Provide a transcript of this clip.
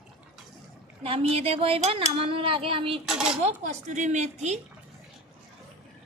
নামিয়ে দেবো। এবার নামানোর আগে আমি একটু দেবো কস্তুরি মেথি।